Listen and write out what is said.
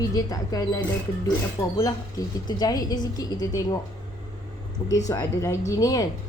Dia takkan ada kedut apa pula. Okay, kita jahit je sikit, kita tengok. Okay, so ada lagi ni kan.